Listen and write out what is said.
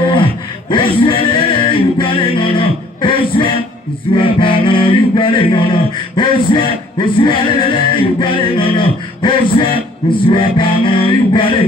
Ozua lele yugbale ŋɔnɔ. Ozua, ozua bangɔnɔ yugbale ŋɔnɔ. Ozua, ozua lele yugbale ŋɔnɔ. Ozua, ozua bangɔnɔ yugbale.